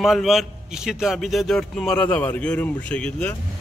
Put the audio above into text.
Var. 2 tane, bir de 4 numara da var. Görün bu şekilde.